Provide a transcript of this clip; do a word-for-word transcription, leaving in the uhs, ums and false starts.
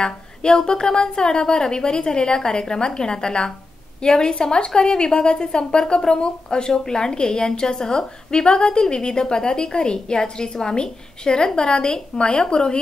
या उपक्रमांचा आढावा रविवारी झालेल्या कार्यक्रमात घेण्यात आला. यावेळी समाजकार्य विभागाचे संपर्क प्रमुख अशोक लांडगे यांच्यासह विभागातील विविध पदाधिकारी यात श्री स्वामी, शरद बरादे, माया पुरोहित.